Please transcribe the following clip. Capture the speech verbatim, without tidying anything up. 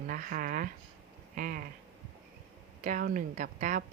นะคะ อ่า เก้าหนึ่ง กับ